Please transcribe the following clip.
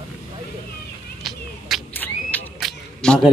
Maka.